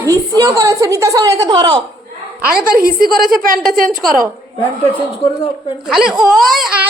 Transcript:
হিসিও করেছে মিতা সাহেব, একে ধরো আগে, তার হিসি করেছে, প্যান্টটা চেঞ্জ করো। প্যান্টটা চেঞ্জ করে দাও, প্যান্টটা। খালি ওই।